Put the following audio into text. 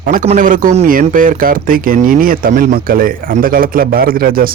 வணக்கம் அனைவருக்கும், என் பெயர் கார்த்திக். என் இனிய தமிழ் மக்களே, அந்த காலத்தில் பாரதி ராஜா.